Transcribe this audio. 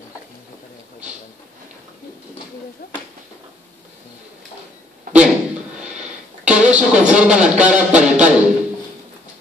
Bien, ¿qué hueso conforma la cara parietal?